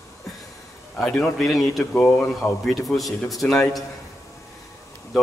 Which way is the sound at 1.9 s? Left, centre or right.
Left.